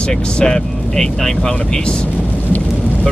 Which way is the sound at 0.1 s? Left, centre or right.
Centre.